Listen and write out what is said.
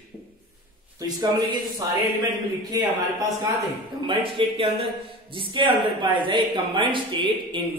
तो इसका मतलब ये जो सारे एलिमेंट में लिखे हैं हमारे पास कहां थे, कंबाइंड स्टेट के अंदर, जिसके अंदर पाया जाए combined state in.